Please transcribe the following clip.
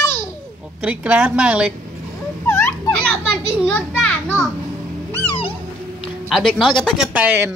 โอ้ กรี๊ดกราดมากเลย ให้เรามันเป็นรถจ้าเนาะ เอาเด็กน้อยกับตั๊กแตน